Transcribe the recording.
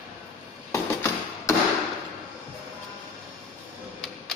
(no speech)